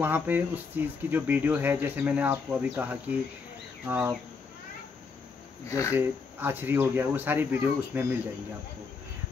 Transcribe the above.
वहाँ पे उस चीज़ की जो वीडियो है, जैसे मैंने आपको अभी कहा कि जैसे आर्चरी हो गया, वो सारी वीडियो उसमें मिल जाएंगे आपको।